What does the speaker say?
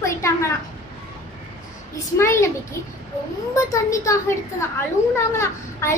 போயிட்டாங்களாம். இஸ்மாயில் நபிக்கு ரொம்ப தண்ணி தாக எடுத்ததாம், அழுகுனாங்களாம்.